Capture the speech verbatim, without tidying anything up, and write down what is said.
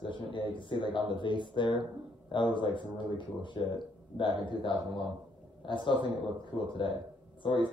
Yeah, you can see like on the vase there. That was like some really cool shit back in two thousand one. I still think it looked cool today. So what you